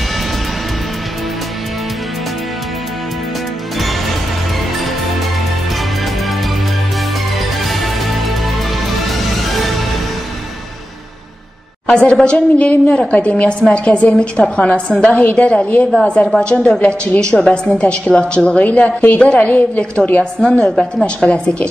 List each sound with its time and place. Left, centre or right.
9.0 s music: centre
12.0 s a woman's voice: centre